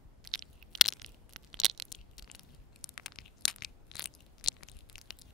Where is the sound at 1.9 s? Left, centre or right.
Left.